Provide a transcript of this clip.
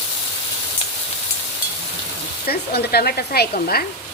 Friends, ಒಂದು tomato ಸಹ ಹಾಕೊಂಬ.